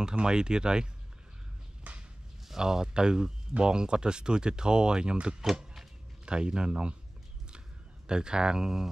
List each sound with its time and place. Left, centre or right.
0.2 s speech: centre
1.9 s a sound: right
2.4 s speech: centre
5.4 s a sound: centre
6.2 s speech: right
8.1 s speech: right